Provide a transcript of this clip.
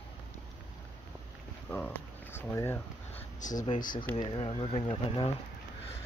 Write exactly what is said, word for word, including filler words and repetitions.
Uh, so yeah, this is basically the area I'm living in right now.